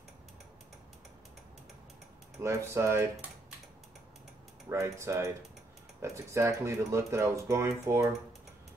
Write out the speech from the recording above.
Left side, right side. That's exactly the look that I was going for.